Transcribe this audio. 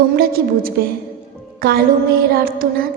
তোমরা কি বুঝবে কালো মেয়ের আর্তনাদ?